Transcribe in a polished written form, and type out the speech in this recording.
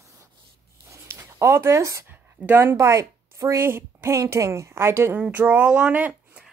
All this done by free painting. I didn't draw on it.